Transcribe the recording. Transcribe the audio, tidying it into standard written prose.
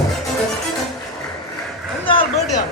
எந்த ஆள் பேர்டு?